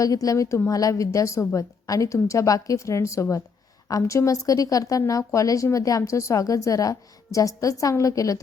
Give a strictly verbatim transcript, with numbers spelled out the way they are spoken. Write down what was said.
बघितलं मी तुम्हाला विद्यासोबत आणि तुमच्या बाकी फ्रेंड्ससोबत. आमची मस्करी करताना कॉलेजमध्ये आमचं स्वागत जरा जास्तच चांगलं केलं.